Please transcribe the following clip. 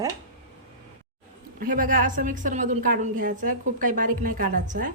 हे बघा, असं मिक्सरमधून काढून घ्यायचं आहे, खूप काही बारीक नाही काढायचं आहे.